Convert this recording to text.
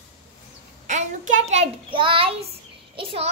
And look at that, guys. It's